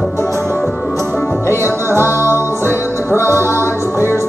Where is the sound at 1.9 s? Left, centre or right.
Right.